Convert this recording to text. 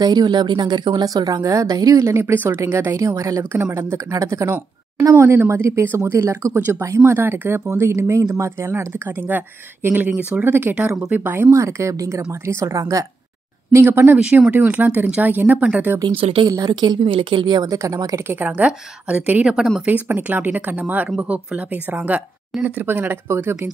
தைரியம் இல்லை அப்படின்னு அங்க இருக்கவங்களாம் சொல்றாங்க. தைரியம் இல்லைன்னு எப்படி சொல்றீங்க? தைரியம் வர அளவுக்கு நம்ம நடந்துக்கணும். நம்ம வந்து இந்த மாதிரி பேசும்போது எல்லாருக்கும் கொஞ்சம் பயமா தான் இருக்கு. அப்போ வந்து இனிமே இந்த மாதிரியெல்லாம் நடந்துக்காதீங்க, எங்களுக்கு நீங்க சொல்றதை கேட்டா ரொம்பவே பயமா இருக்கு அப்படிங்கிற மாதிரி சொல்றாங்க. நீங்க பண்ண விஷயம் மட்டும் இவங்களுக்குலாம் தெரிஞ்சா என்ன பண்றது அப்படின்னு சொல்லிட்டு எல்லாரும் கேள்வி மேல கேள்வியா வந்து கண்ணம்மா கிட்ட கேட்கறாங்க. அது தெரியறப்ப நம்ம ஃபேஸ் பண்ணிக்கலாம் அப்படின்னு கண்ணம்மா ரொம்ப ஹோப்ஃபுல்லா பேசுறாங்க. என்னென்ன திருப்பங்க நடக்க போகுது அப்படின்னு.